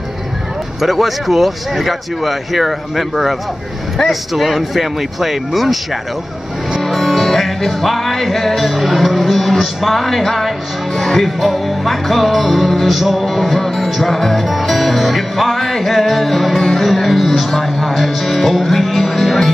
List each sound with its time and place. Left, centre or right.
0.7 s music: centre
6.8 s music: centre